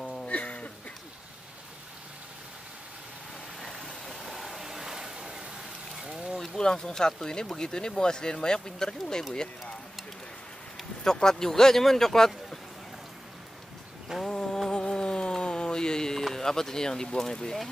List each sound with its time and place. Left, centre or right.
0.0 s a sound: left
0.3 s a sound: left
3.7 s vehicle: centre
4.6 s vehicle: centre
6.5 s speech: left
11.1 s speech: centre
14.2 s mantra: left
14.7 s a sound: left
16.3 s speech: centre